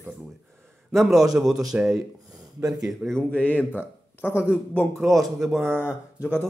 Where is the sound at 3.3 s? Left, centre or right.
Left.